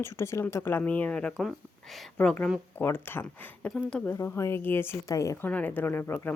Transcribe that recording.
ছোটো ছিলাম তখন আমি এরকম প্রোগ্রাম করতাম। এখন তো বড় হয়ে গিয়েছি, তাই এখন আর এ ধরনের প্রোগ্রাম।